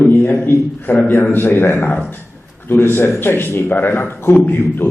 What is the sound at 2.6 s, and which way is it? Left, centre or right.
A man's voice, left.